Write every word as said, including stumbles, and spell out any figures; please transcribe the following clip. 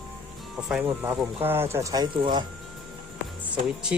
พอไฟหมดมาผมก็จะใช้ตัว สวิตช์